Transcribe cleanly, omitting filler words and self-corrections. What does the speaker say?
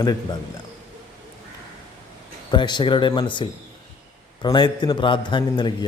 കണ്ടിട്ടുണ്ടാവില്ല. പ്രേക്ഷകരുടെ മനസ്സിൽ പ്രണയത്തിന് പ്രാധാന്യം നൽകിയ.